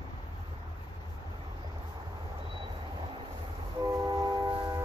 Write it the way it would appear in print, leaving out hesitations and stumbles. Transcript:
(no speech)